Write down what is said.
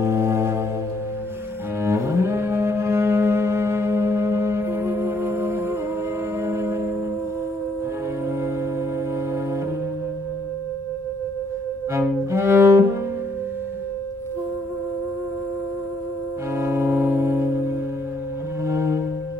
(no speech)